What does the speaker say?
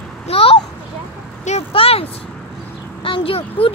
No? Your pants and your hoodie.